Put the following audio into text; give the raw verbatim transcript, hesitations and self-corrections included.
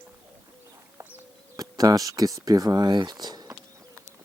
Пташки співають.